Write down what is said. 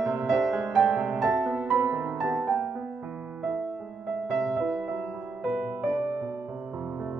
(no speech)